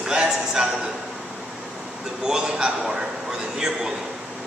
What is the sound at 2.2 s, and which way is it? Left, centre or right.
A man's voice, centre.